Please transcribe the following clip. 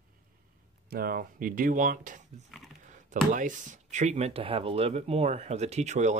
Now, you do want the lice treatment to have a little bit more of the tea tree oil.